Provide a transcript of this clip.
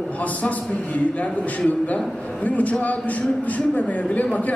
Hassas bilgiler ışığında bir uçağı düşürüp düşürmemeye bile makine.